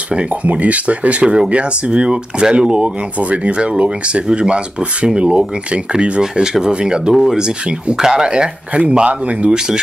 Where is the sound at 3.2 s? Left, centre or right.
Right.